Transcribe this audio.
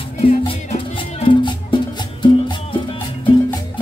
Tira, tira, tira.